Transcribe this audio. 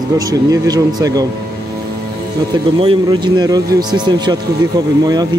Gorszy od niewierzącego. Dlatego moją rodzinę rozbił system świadków Jehowy. Moja wina.